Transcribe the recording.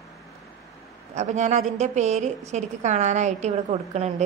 അപ്പോൾ ഞാൻ അതിന്റെ പേര് ശരിക്ക് കാണാനായിട്ട് ഇവിടെ കൊടുക്കുന്നുണ്ട്.